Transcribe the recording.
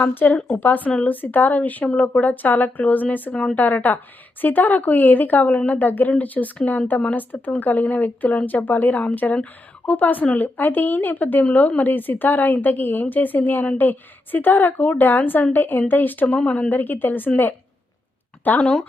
రామ్ చరణ్ ఉపాసనలు సితార విషయంలో కూడా చాలా క్లోజ్నెస్గా ఉంటారట. సితారకు ఏది కావాలన్నా దగ్గరుండి చూసుకునే అంత మనస్తత్వం కలిగిన వ్యక్తులు అని చెప్పాలి రామ్ చరణ్ ఉపాసనలు. అయితే ఈ నేపథ్యంలో మరి సితార ఇంతకీ ఏం చేసింది అని అంటే, సితారకు డ్యాన్స్ అంటే ఎంత ఇష్టమో మనందరికీ తెలిసిందే. తాను